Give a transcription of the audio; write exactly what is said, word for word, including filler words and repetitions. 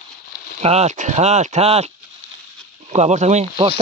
Alt, alt, alt. Qua, porta qui, porta.